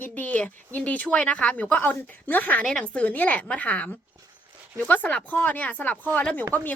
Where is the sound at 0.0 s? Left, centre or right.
Left.